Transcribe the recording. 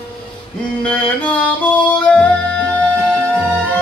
Me enamoré.